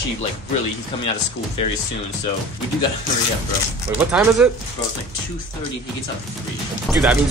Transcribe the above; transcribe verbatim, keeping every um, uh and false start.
Like, really, he's coming out of school very soon, so we do gotta hurry up, bro. Wait, what time is it? Bro, it's like two thirty and he gets out at three. Dude, that means